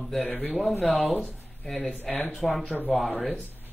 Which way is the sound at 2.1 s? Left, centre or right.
Left.